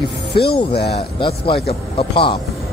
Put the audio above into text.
You fill that, that's like a pop.